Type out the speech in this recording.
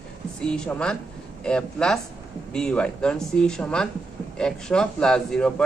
C সমান এ plus B Y. ধরেন C সমান 100 প্লাস 0.